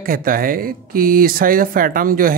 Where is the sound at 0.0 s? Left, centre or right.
Right.